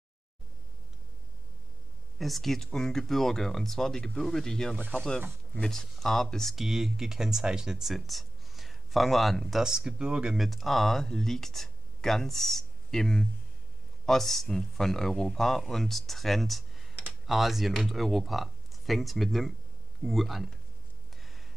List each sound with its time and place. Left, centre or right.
2.1 s speech: centre